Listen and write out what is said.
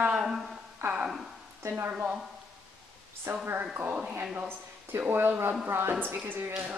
From the normal silver or gold handles to oil rub bronze because we really